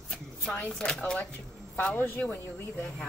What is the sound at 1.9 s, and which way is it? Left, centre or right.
Speech, left.